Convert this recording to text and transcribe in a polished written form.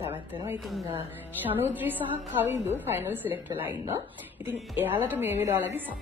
පැවැත්වෙනවා. ඉතින් ශනුද්‍රි සහ කවිඳු final select වෙලා ඉන්නවා. ඉතින් එයාලට මේ වෙලාව ඔයාලගේ.